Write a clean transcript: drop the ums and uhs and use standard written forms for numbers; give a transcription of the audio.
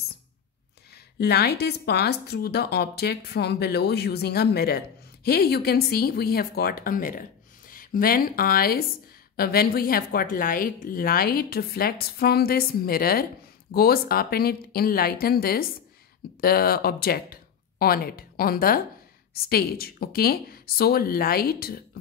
Light is passed through the object from below using a mirror. Here you can see we have got a mirror. When we have got light, light reflects from this mirror, goes up and it enlightens this object on it, on the stage. Okay, so light,